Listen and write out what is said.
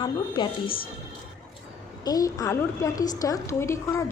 আলুর প্যাটিস। এই আলুর প্যাটিসটা তৈরি করার।